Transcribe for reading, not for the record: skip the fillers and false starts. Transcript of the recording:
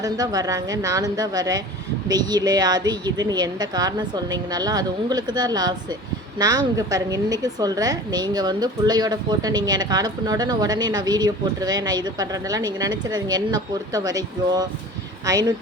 தான் வர்றாங்க, நானும் தான் வரேன். வெயில் அது இதுன்னு எந்த காரணம் சொன்னீங்கனாலும் அது உங்களுக்கு தான் லாஸு. நான் இங்கே பாருங்கள், இன்றைக்கி சொல்கிறேன், நீங்கள் வந்து பிள்ளையோட ஃபோட்டோ நீங்கள் எனக்கு அனுப்புன உடனே உடனே நான் வீடியோ போட்டுருவேன், நான் இது பண்ணுறேன்னெல்லாம் நீங்கள் நினச்சிடாதீங்க. என்னை பொறுத்த வரைக்கும் 500.